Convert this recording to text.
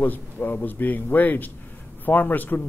Was being waged, farmers couldn't